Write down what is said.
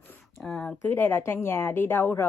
Cứ đây là Trang Nhà đi đâu rồi.